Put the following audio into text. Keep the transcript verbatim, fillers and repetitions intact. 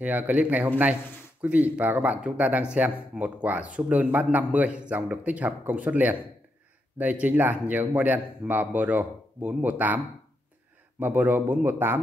Thì clip ngày hôm nay, quý vị và các bạn chúng ta đang xem một quả súp đơn bát năm mươi dòng được tích hợp công suất liền. Đây chính là những model M Pro bốn một tám. M Pro bốn một tám.